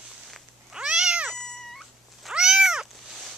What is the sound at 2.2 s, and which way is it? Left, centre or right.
Cat, centre.